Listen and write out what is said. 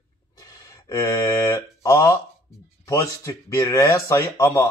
A pozitif bir reel sayı ama